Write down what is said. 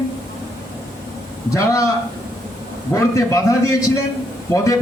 যারা গড়তে বাধা দিয়েছিলেন, পদে।